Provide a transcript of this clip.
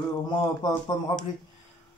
Au moins pas me rappeler.